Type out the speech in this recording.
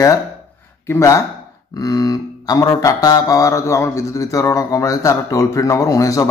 କିମ୍ବା ଆମର ଟାଟା ପାୱାର ଯେଉଁ ଆମର ବିଦ୍ୟୁତ ବିତରଣ କମ୍ପାନୀ, ତାର toll free number 19।